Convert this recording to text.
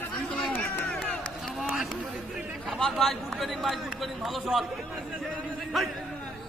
আবার ভাই, good batting ভাই, গুড ব্যাটিং, ভালো শট।